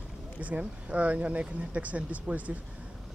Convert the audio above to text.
Gis ngeen ñoo nekk ne teg seen dispositif.